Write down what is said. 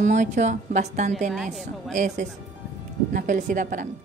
Mucho, bastante en eso. Esa es una felicidad para mí.